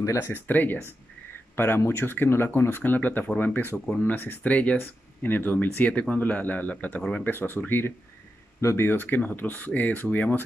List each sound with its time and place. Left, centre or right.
0.2 s speech: left